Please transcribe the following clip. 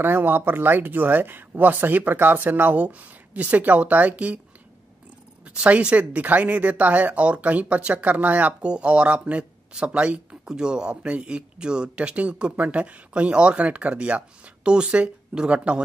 रहे हैं वहाँ पर लाइट जो है वह सही प्रकार से ना हो, जिससे क्या होता है कि सही से दिखाई नहीं देता है और कहीं पर चेक करना है आपको और आपने सप्लाई जो अपने एक जो टेस्टिंग इक्विपमेंट है कहीं और कनेक्ट कर दिया तो उससे दुर्घटना होने।